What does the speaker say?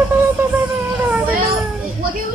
Well,